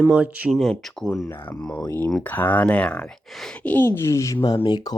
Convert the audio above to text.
Odcineczku na moim kanale. I dziś mamy